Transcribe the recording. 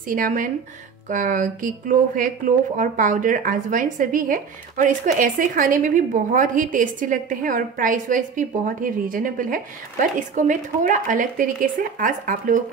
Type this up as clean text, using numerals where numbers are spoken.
Cinnamon की clove है, clove और पाउडर, अजवाइन सभी है। और इसको ऐसे खाने में भी बहुत ही टेस्टी लगते हैं और प्राइस वाइज भी बहुत ही रीजनेबल है। बट इसको मैं थोड़ा अलग तरीके से आज आप लोगों को।